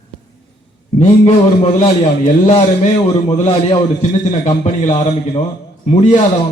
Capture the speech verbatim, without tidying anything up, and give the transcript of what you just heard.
நீங்க ஒரு முதலாளி ஆகணும். எல்லாருமே ஒரு முதலாளியா ஒரு சின்ன சின்ன கம்பெனிகளை ஆரம்பிக்கணும். முடியாதவங்க.